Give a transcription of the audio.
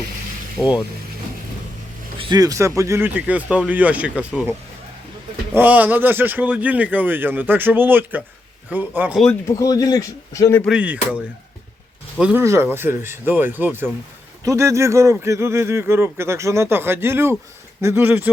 От. Все поділю, тільки оставлю ящика свого. А, треба ще ж холодильника витягнути. Так що, Володька, по холодильник ще не приїхали. Отгружай, Васильович, давай хлопцям. Туди дві коробки, туди дві коробки. Так що, Натаха, ділю, не дуже в цьому.